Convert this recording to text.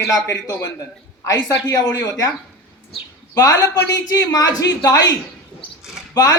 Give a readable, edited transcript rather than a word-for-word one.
करीतो वंदन. आईसाठी या ओळी होत्या. बालपणीची माझी दाई.